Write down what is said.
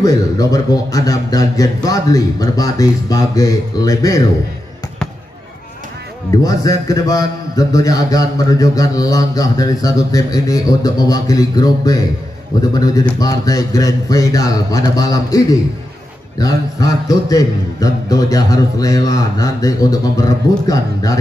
Nomor punggung 6 dan Jen Fadli menempati sebagai libero. Dua set ke depan tentunya akan menunjukkan langkah dari satu tim ini untuk mewakili grup B untuk menuju di partai grand final pada malam ini. Dan satu tim tentunya harus rela nanti untuk memperebutkan dari.